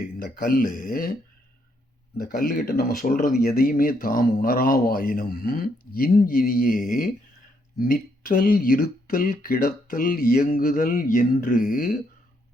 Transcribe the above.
இந்த கல்லுக்கிட்ட நம்ம சொல்கிறது எதையுமே தாம் உணராவாயினும் இன் இனியே நிற்றல் இருத்தல் கிடத்தல் இயங்குதல் என்று.